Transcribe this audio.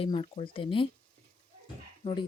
ಮಾಡ್ಕೊಳ್ತೇನೆ. ನೋಡಿ.